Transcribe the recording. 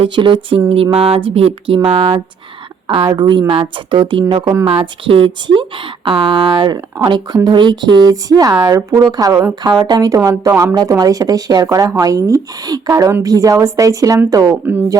ছিল চিংড়ি মাছ, ভেটকি মাছ আর রুই মাছ। তো তিন রকম মাছ খেয়েছি আর অনেকক্ষণ ধরেই খেয়েছি। আর পুরো খাওয়াটা আমরা তোমাদের সাথে শেয়ার করা হয়নি, কারণ ভিজা অবস্থায় ছিলাম তো।